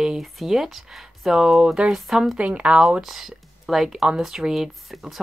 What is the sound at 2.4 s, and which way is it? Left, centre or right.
Speech, right.